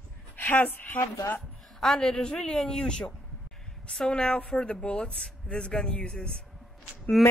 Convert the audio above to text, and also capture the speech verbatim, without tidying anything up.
has have that, and it is really unusual. So now for the bullets this gun uses.